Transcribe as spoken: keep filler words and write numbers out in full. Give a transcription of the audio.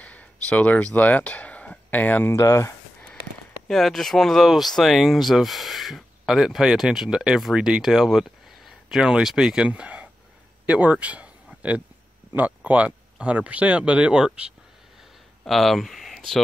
So there's that. And, uh, yeah, just one of those things of, I didn't pay attention to every detail, but generally speaking, it works. It not quite a hundred percent, but it works. Um, so.